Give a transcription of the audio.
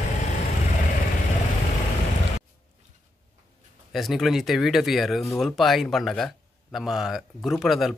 S ನಿಕ್ಲೊಂಜಿ ಇತ್ತೆ video ತುಯ್ಯಾರು ಒಂದು ಒಲ್ಪ ಆಯಿನ ಪಣ್ಣಗ ನಮ್ಮ ಗುರುಪುರದಲ್ಪ.